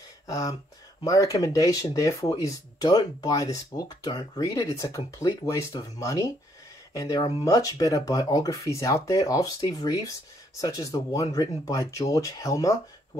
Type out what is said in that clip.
My recommendation, therefore, is don't buy this book, don't read it. It's a complete waste of money. And there are much better biographies out there of Steve Reeves, such as the one written by George Helmer, who